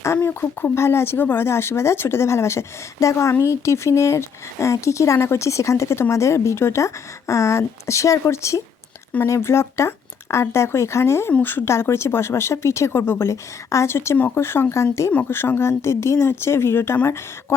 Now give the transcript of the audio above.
আমিও খুব খুব ভালো আছি গো, বড়দের আশীর্বাদ আর ছোটোদের ভালোবাসা। দেখো, আমি টিফিনের কী কী রান্না করছি সেখান থেকে তোমাদের ভিডিওটা শেয়ার করছি, মানে ভ্লগটা। আর দেখো, এখানে মুসুর ডাল করেছি, বসা বসা পিঠে করবো বলে। আজ হচ্ছে মকর সংক্রান্তি। মকর সংক্রান্তির দিন হচ্ছে ভিডিওটা আমার।